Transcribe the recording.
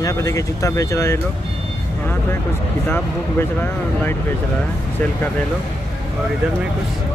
यहाँ पे देखिए जूता बेच रहा है ये लोग, यहाँ पे कुछ किताब बुक बेच रहा है और लाइट बेच रहा है, सेल कर रहे हैं लोग। और इधर में कुछ।